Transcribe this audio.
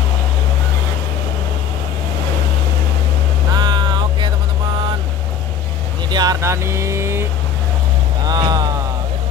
Nah, oke teman-teman. Ini dia Ardani. Nah,